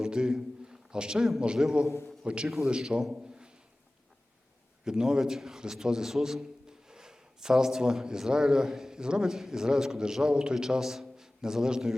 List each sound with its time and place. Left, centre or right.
0.0 s a sound: centre
1.6 s a man's voice: centre
4.9 s a man's voice: centre